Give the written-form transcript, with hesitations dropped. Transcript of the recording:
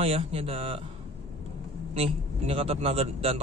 Ya, ini ada nih, indikator tenaga dan.